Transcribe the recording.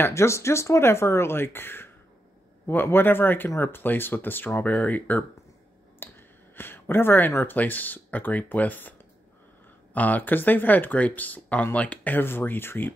Yeah, just whatever, like, whatever I can replace with the strawberry, or whatever I can replace a grape with. Because they've had grapes on, like, every treat.